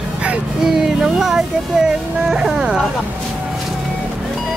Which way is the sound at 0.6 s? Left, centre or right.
Centre.